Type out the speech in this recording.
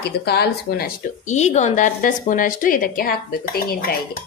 ಇದು ಕಾಲು ಸ್ಪೂನಷ್ಟು. ಈಗ ಒಂದು ಅರ್ಧ ಸ್ಪೂನಷ್ಟು ಇದಕ್ಕೆ ಹಾಕಬೇಕು ತೆಂಗಿನಕಾಯಿಗೆ.